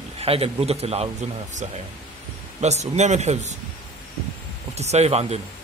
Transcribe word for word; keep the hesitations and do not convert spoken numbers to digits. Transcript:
الحاجة ال product اللي عاوزينها نفسها يعني بس، وبنعمل حفظ وبتتسيف عندنا.